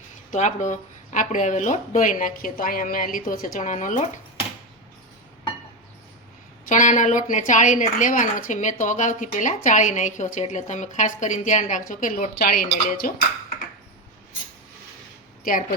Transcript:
તો આપણે હવે લોટ ડોઈ નાખીએ. તો અહીંયા મેં લીધો છે ચણાનો લોટ. ચણાના લોટને ચાળીને જ લેવાનો છે. મેં તો અગાઉથી પહેલાં ચાળી નાખ્યો છે, એટલે તમે ખાસ કરીને ધ્યાન રાખજો કે લોટ ચાળીને લેજો. ત્યાર પછી.